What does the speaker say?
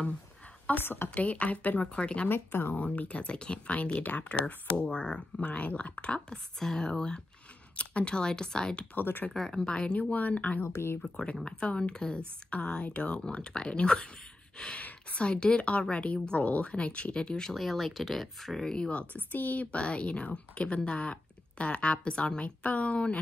Also update, I've been recording on my phone because I can't find the adapter for my laptop. So until I decide to pull the trigger and buy a new one, I will be recording on my phone because I don't want to buy a new one. So I did already roll and I cheated. Usually I like to do it for you all to see, but you know, given that that app is on my phone.